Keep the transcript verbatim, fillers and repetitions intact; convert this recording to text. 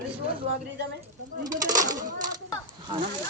ડોંગરી તમે.